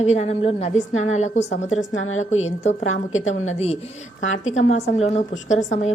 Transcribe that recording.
విధానంలో నది స్నానాలకు, సముద్ర స్నానాలకు ఎంతో ప్రాముఖ్యత ఉన్నది. కార్తీక మాసంలోనూ పుష్కర సమయం.